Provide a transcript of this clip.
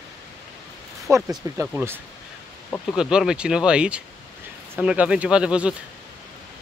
Foarte spectaculos. Faptul că doarme cineva aici înseamnă că avem ceva de văzut.